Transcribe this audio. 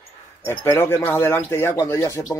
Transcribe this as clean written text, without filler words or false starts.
Espero que más adelante ya cuando ella se ponga